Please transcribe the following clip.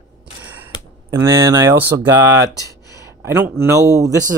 And then I also got, I don't know, this is